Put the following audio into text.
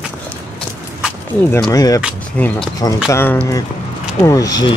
Idemo lijepo snimat fontane, uživat.